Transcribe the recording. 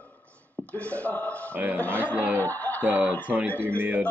Oh yeah, nice little 23 mil.